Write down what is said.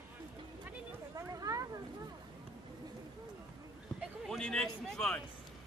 Und die nächsten zwei.